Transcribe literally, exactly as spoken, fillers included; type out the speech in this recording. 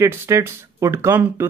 States would come to.